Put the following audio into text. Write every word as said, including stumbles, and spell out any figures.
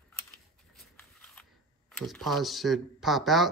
Those paws should pop out.